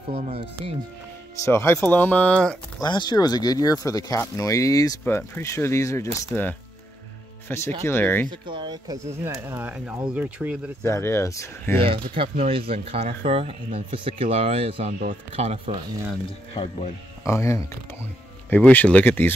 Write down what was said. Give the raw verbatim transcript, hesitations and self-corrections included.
Hypholoma I've seen. So Hypholoma, last year was a good year for the capnoides, but I'm pretty sure these are just the fasciculare. Fasciculare, because isn't that uh, an alder tree that it's on? That is. Yeah. Yeah, the capnoides is in conifer, and then fasciculare is on both conifer and hardwood. Oh yeah, good point. Maybe we should look at these.